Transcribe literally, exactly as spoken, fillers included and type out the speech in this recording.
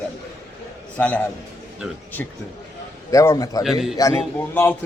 Salih abi Evet. çıktı. Devam et abi. Yani, Yani bu- bunun altını